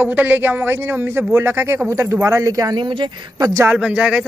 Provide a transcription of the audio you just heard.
कबूतर लेके आऊंगा गाइस, मैंने मम्मी से बोल रखा है कि कबूतर दोबारा लेके आनी है मुझे, बस जाल बन जाएगा।